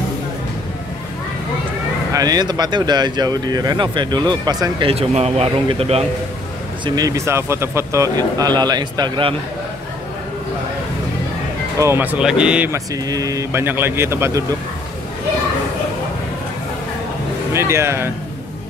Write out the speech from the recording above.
Nah, ini tempatnya udah jauh direnov ya. Dulu pasan kayak cuma warung gitu doang. Sini bisa foto-foto ala-ala Instagram. Oh, masuk lagi, masih banyak lagi tempat duduk. Ini dia.